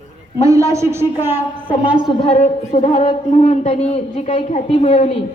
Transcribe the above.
महिला शिक्षिका, समाज सुधारक म्हणून त्यांनी जी काही ख्याती मिळवली.